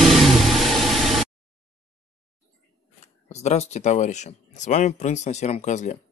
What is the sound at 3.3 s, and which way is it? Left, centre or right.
Speech, left.